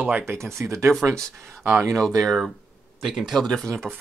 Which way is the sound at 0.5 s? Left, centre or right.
Right.